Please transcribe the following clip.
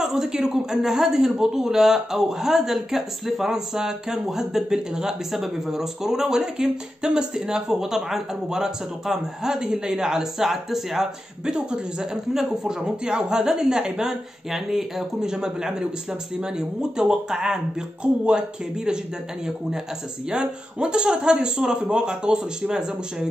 أذكركم أن هذه البطولة أو هذا الكأس لفرنسا كان مهدد بالإلغاء بسبب فيروس كورونا، ولكن تم استئنافه، وطبعا المباراة ستقام هذه الليلة على الساعة 9 بتوقيت الجزائر. نتمنى لكم فرجة ممتعة. وهذان اللاعبان يعني كل من جمال بلعمري وإسلام سليماني متوقعان بقوة كبيرة جدا أن يكونا أساسيان. وانتشرت هذه الصورة في مواقع التواصل الاجتماعي أعزائي المشاهدين.